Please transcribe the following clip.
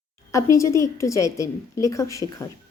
আপনি যদি একটু চাইতেন, লেখক শেখর।